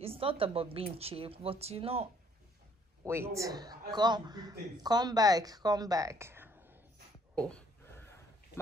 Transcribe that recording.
It's not about being cheap, but you know, wait, come back, come back. Oh.